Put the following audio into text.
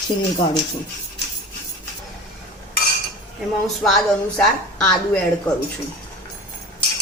છીણી કાઢું છું. એમાં હું સ્વાદ અનુસાર આદું એડ કરું છું.